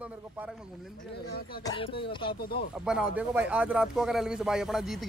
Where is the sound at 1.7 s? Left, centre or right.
Centre.